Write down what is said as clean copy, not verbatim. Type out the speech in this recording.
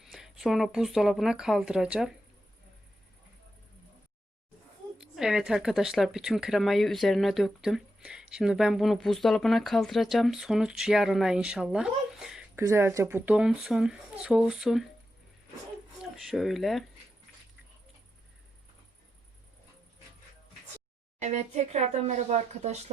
Sonra buzdolabına kaldıracağım. Evet arkadaşlar, bütün kremayı üzerine döktüm. Şimdi ben bunu buzdolabına kaldıracağım. Sonuç yarına inşallah. Güzelce bu donsun, soğusun. Şöyle. Evet, tekrardan merhaba arkadaşlar.